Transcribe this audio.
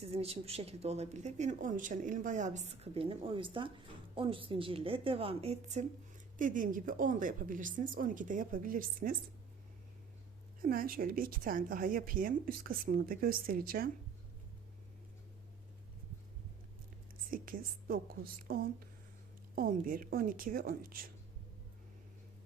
Sizin için bu şekilde olabilir. Benim 13, yani elim bayağı bir sıkı benim. O yüzden 13 zincirle devam ettim. Dediğim gibi 10 da yapabilirsiniz, 12 de yapabilirsiniz. Hemen şöyle bir iki tane daha yapayım. Üst kısmını da göstereceğim. 8, 9, 10, 11, 12 ve 13.